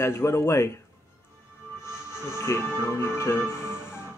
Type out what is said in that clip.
Has run away. Okay, now I need to.